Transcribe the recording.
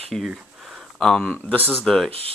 Here. This is the